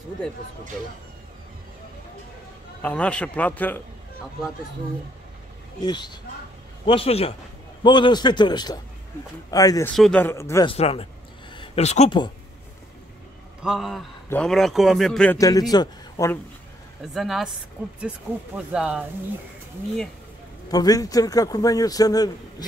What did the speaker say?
Svuda je poskupelo. A naše plate? A plate su... Isto. Gospođa, mogu da vas pitam nešto? Ajde, sudar dve strane. Jel skupo? Pa... Dobro, ako vam je prijateljica... On... Za nas kupce skupo, za njih nije. Pa vidite li kako menjaju cene?